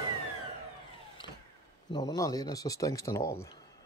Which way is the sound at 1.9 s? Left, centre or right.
Centre.